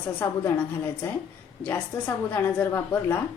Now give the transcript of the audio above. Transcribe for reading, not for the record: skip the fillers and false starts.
असा साबुदाणा घालायचा आहे. जास्त साबुदाणा जर वापरला.